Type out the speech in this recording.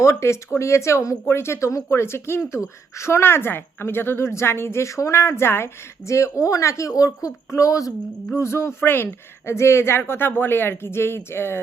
ও test করিয়েছে, অমুক করেছে, তমুক করেছে, কিন্তু শোনা যায়, আমি যতদূর জানি যে শোনা যায় যে ও নাকি ওর খুব ক্লোজ ব্লুজুম ফ্রেন্ড, যে যার কথা বলে আর কি, যেই